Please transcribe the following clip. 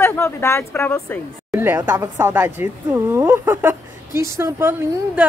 Novidades pra vocês. Mulher, eu tava com saudade de tu. Que estampa linda!